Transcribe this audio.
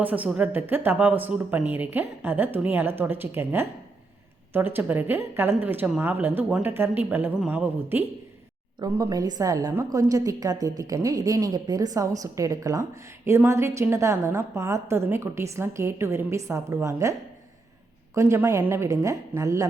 தோசை சுடுறதுக்கு தவாவை சூடு பண்ணியிருக்கேன். அதை துணியால் தொடச்சிக்கங்க. தொடச்ச பிறகு கலந்து வச்ச மாவுலேருந்து 1.5 கரண்டி அளவு மாவை ஊற்றி ரொம்ப மெலிசாக இல்லாமல் கொஞ்சம் திக்காக தேத்திக்கங்க. இதே நீங்கள் பெருசாகவும் சுட்டு எடுக்கலாம். இது மாதிரி சின்னதாக இருந்ததுன்னா பார்த்ததுமே குட்டீஸ்லாம் கேட்டு விரும்பி சாப்பிடுவாங்க. கொஞ்சமாக எண்ணெய் விடுங்க. நல்லா.